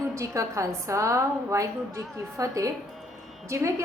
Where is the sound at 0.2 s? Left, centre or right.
Right.